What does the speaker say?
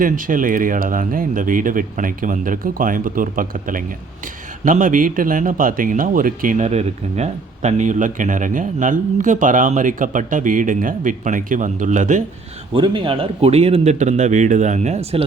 Residential ஏரியாவில் தாங்க இந்த வீடு விற்பனைக்கு வந்திருக்கு, கோயம்புத்தூர் பக்கத்துலங்க. நம்ம வீட்டிலன்னு பார்த்தீங்கன்னா ஒரு கிணறு இருக்குங்க, தண்ணியுள்ள கிணறுங்க. நன்கு பராமரிக்கப்பட்ட வீடுங்க விற்பனைக்கு வந்துள்ளது. உரிமையாளர் குடியிருந்துட்டு இருந்த வீடு தாங்க. சில